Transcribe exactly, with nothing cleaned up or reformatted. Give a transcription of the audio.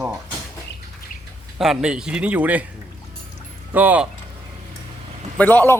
นั่นนี่ขี้ดินนี่อยู่นี่ ก็ ไปเลาะร่อง